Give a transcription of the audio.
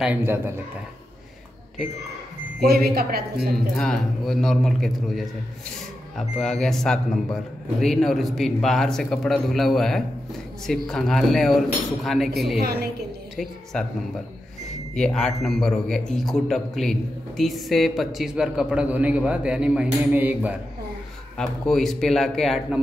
Time ज़्यादा लेता है। ठीक, कोई भी कपड़ा धो सकते हैं। हाँ, वो नॉर्मल के थ्रू। जैसे अब आ गया 7 नंबर, रिन और स्पिन। बाहर से कपड़ा धुला हुआ है, सिर्फ खंगालने और सुखाने के लिए। ठीक, 7 नंबर। ये 8 नंबर हो गया eco tub clean. 30 से 25 बार कपड़ा धोने के बाद, यानी महीने में एक बार आपको इस पे ला के 8 नंबर।